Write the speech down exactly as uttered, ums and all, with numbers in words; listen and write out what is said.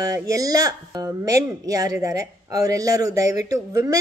ಎಲ್ಲ ಮೆನ್ ಯಾರಿದ್ದಾರೆ ಅವರೆಲ್ಲರೂ ದಯವಿಟ್ಟು ವಿಮೆನ್.